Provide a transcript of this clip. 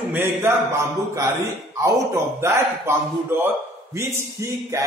Make the bamboo curry out of that bamboo doll which he